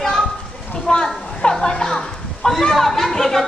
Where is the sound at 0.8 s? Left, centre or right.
Centre.